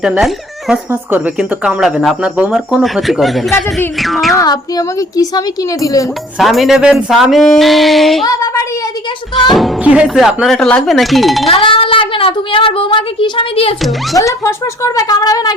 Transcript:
এটা নেন, ফসফস করবে কিন্তু কামড়াবে না, আপনার বৌমার কোনো ক্ষতি করবে না। ঠিক আছে দিন। মা, আপনি আমাকে কি স্বামী কিনে দিলেন? স্বামী নেবেন স্বামী। ও বাবারি, এদিকে এসো তো। কি হয়েছে, আপনার এটা লাগবে নাকি? না না, আমার লাগবে না। তুমি আমার বৌমাকে কি স্বামী দিয়েছো? বললে ফসফস করবে, কামড়াবে না।